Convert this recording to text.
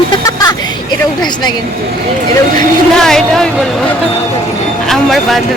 এটা উঠাস না কিন্তু, এটা উঠাবি না, এটা আমি বলবো আমার বান্ধবী।